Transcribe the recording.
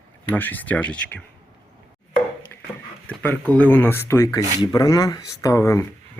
Наші стяжечки. Тепер, коли у нас стойка зібрана, ставимо.